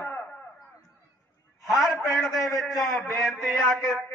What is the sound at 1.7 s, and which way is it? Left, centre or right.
A man's voice, centre.